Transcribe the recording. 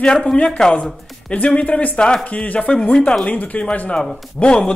Vieram por minha causa. Eles iam me entrevistar, que já foi muito além do que eu imaginava. Bom, eu